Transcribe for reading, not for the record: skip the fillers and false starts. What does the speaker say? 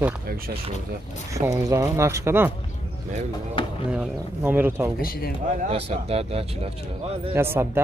16. 16 нақш кардан? Не, номеро тавгу. 110 10 47 47. 110.